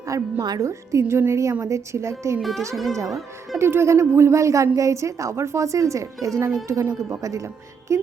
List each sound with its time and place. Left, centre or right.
0.1 s speech: right
0.6 s a woman's voice: right
2.4 s speech: centre
3.6 s a woman's voice: right